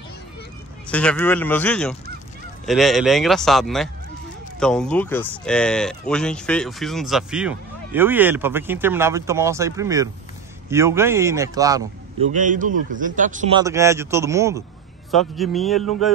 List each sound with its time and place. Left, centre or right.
0.8 s speech: centre
12.3 s a man's voice: right
13.6 s speech: centre